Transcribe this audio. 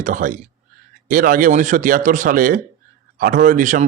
হয়। এর আগে 1973 সালে 18ই ডিসেম্বর।